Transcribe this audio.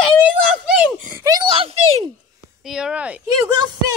He's laughing! He's laughing! Are you alright? You laughing!